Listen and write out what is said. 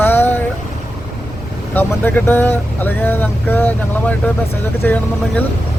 കമന്റൊക്കെ ഇട്ട് അല്ലെങ്കിൽ ഞങ്ങളുമായിട്ട് മെസ്സേജൊക്കെ ചെയ്യണമെന്നുണ്ടെങ്കിൽ.